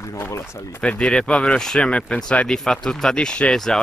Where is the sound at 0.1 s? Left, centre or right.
Left.